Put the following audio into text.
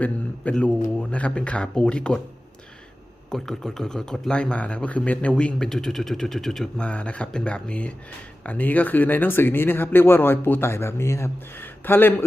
เป็นรูนะครับ เป็นขาปูที่กด กดกดกดกดกดกดไล่มานะครับก็คือเม็ดเนี่ยวิ่งเป็นจุดจุดจุดจุดจุดจุดจุดมานะครับ เป็นแบบนี้ อันนี้ก็คือในหนังสือนี้นะครับ เรียกว่ารอยปูไต่แบบนี้ครับ ถ้าเล่ม